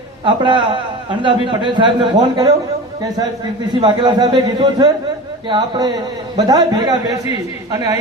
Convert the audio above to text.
આપણા અણદાભાઈ પટેલ સાહેબને ફોન કર્યો કે સાહેબ, કીર્તિસિંહ વાઘેલા સાહેબે કીધું છે કે આપણે બધા ભેગા બેસી અને.